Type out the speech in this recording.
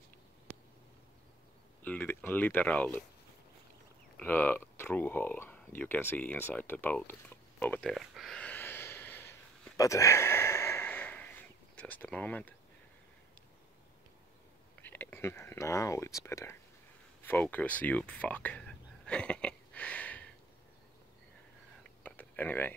Literal through hole. You can see inside the boat over there. But just a moment. Now it's better. Focus, you fuck. But anyway.